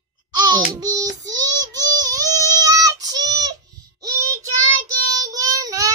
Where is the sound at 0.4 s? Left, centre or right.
Centre.